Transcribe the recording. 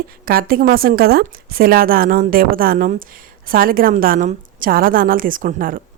కార్తీక మాసం కదా, శిలాదానం, దీపదానం, శాలిగ్రామ దానం, చాలా దానాలు తీసుకుంటున్నారు.